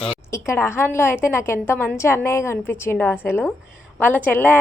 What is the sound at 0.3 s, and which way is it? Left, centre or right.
A woman's voice, left.